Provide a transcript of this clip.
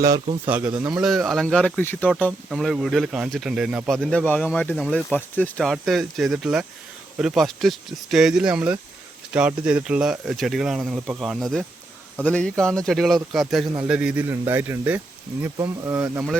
എല്ലാവർക്കും സ്വാഗതം. നമ്മൾ അലങ്കാര കൃഷിത്തോട്ടം നമ്മൾ വീഡിയോയിൽ കാണിച്ചിട്ടുണ്ടായിരുന്നു. അപ്പോൾ അതിന്റെ ഭാഗമായിട്ട് നമ്മൾ ഫസ്റ്റ് സ്റ്റാർട്ട് ചെയ്തിട്ടുള്ള ഒരു ഫസ്റ്റ് സ്റ്റേജിൽ നമ്മൾ സ്റ്റാർട്ട് ചെയ്തിട്ടുള്ള ചെടികളാണ് നിങ്ങളിപ്പോൾ കാണുന്നത്. അതിൽ ഈ കാണുന്ന ചെടികളൊക്കെ അത്യാവശ്യം നല്ല രീതിയിൽ ഉണ്ടായിട്ടുണ്ട്. ഇനിയിപ്പം നമ്മൾ